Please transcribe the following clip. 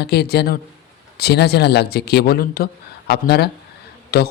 আপনাকে যেন চেনা চেনা লাগছে, কে বলুন তো আপনারা? তখন।